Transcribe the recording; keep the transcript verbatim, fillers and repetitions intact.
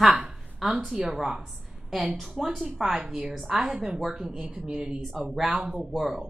Hi, I'm Tia Ross, and twenty-five years I have been working in communities around the world.